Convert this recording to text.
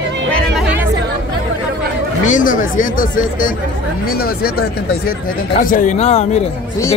Pero imagínense. 1977. Casi adivinaba, mire. Sí.